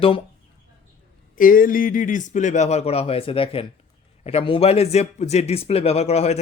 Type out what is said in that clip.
একদম LED display ব্যবহার করা হয়েছে। দেখেন, একটা মোবাইলে যে যে ডিসপ্লে ব্যবহার করা হয়ে।